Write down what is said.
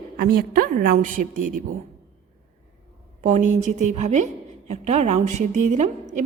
আমি একটা round shape দিয়ে দিব। 0.75 ইঞ্চিতে এইভাবে একটা রাউন্ড শেপ দিয়ে দিলাম।